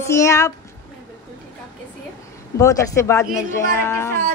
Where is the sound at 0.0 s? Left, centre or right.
Centre.